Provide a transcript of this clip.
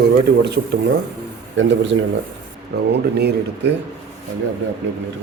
ஒரு வாட்டி உடச்சி விட்டோம்னா எந்த பிரச்சனையும் இல்லை. ரவுண்டு நீர் எடுத்து அதிலே அப்படியே அப்ளை பண்ணிடுங்க.